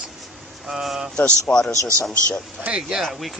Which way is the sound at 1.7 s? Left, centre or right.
Right.